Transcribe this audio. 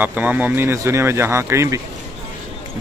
आप तमाम मोमिनीन इस दुनिया में जहाँ कहीं भी।